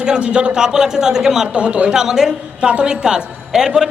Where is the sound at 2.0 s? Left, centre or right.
Centre.